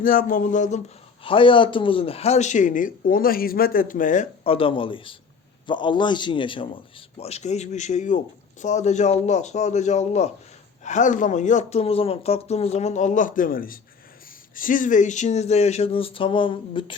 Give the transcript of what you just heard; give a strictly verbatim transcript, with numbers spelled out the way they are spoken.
Ne yapmamız lazım? Hayatımızın her şeyini ona hizmet etmeye adamalıyız. Ve Allah için yaşamalıyız. Başka hiçbir şey yok. Sadece Allah, sadece Allah. Her zaman yattığımız zaman, kalktığımız zaman Allah demeliyiz. Siz ve içinizde yaşadığınız tamam bütün